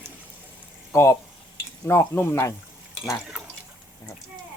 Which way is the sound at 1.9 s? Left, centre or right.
Left.